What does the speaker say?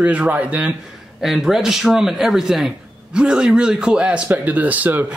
is right then, and register them and everything. Really, really cool aspect of this. So